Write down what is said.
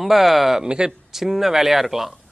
ரொம்ப மிக சின்ன வேலையாக இருக்கலாம்.